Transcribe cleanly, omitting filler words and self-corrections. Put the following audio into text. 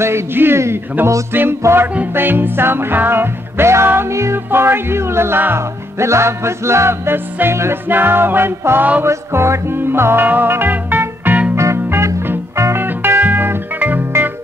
Say, gee, the most important thing somehow, they all knew for you, la la, that love was love the same as now when Pa was courting Ma.